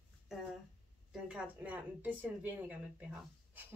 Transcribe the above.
Bin gerade mehr ein bisschen weniger mit BH.